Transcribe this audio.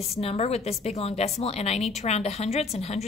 This number with this big long decimal, and I need to round to hundredths, and hundredths.